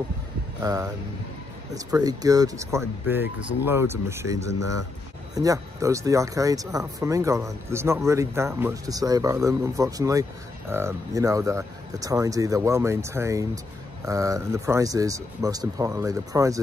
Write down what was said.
It's pretty good. It's quite big. There's loads of machines in there. And yeah, those are the arcades at Flamingoland. There's not really that much to say about them, unfortunately. You know, they're tidy, they're well maintained, and the prices, most importantly, the prices